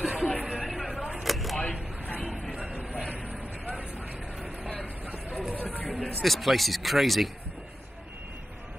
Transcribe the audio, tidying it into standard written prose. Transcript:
This place is crazy.